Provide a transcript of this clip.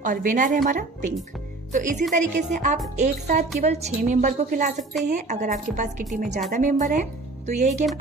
और विनर है हमारा पिंक। तो इसी तरीके से आप एक साथ केवल 6 मेंबर को खिला सकते हैं। अगर आपके पास किटी में ज़्यादा मेंबर हैं तो यही गेम।